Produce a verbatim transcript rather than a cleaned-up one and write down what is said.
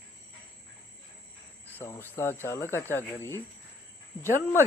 संस्था चालकाच्या घरी जन्म.